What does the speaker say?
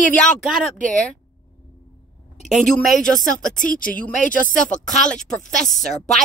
Of y'all got up there and you made yourself a teacher. You made yourself a college professor,